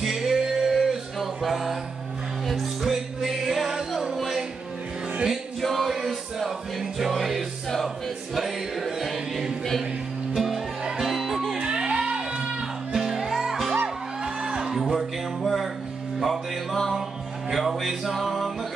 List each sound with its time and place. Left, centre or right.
0.0 s music: centre
5.6 s music: centre
11.5 s music: right
12.9 s music: centre
15.0 s music: centre